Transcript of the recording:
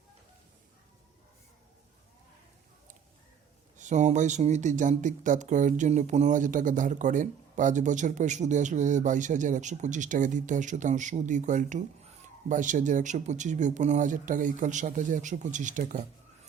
সমবায় সমিতি যান্ত্রিক তাঁত ক্রয়ের জন্য 15,000 টাকা ধার করেন। 5 বছর পর সুদে আসলে 22,125 টাকা দিতে হয়। সুতরাং সুদ ইকুয়াল টু 22,125 বিয়োগ 15,000 টাকা ইকুয়াল 7,125 টাকা।